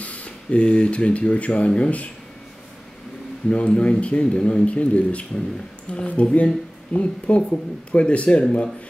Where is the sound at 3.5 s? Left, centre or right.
Left.